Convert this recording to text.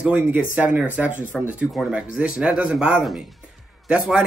Going to get 7 interceptions from the 2 cornerback position. That doesn't bother me. That's why I